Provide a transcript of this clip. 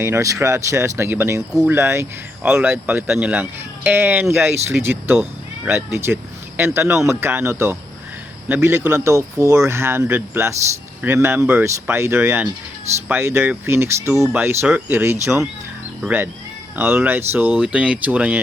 Minor scratches, nag-iba na yung kulay. Alright, palitan nyo lang. And guys, legit to. Right, legit. And tanong, magkano to? Nabili ko lang to 400 plus. Remember, Spider yan. Spider Phoenix 2 Visor Iridium Red. Alright, so ito yung itsura niya.